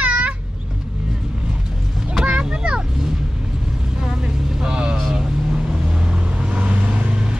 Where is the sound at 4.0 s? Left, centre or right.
Centre.